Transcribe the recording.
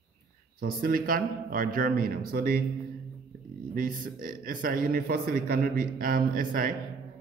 So silicon or germanium. So the SI unit for silicon would be Si.